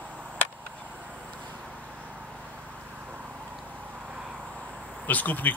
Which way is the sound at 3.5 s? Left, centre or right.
Centre.